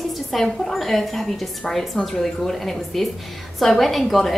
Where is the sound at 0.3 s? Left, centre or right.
Centre.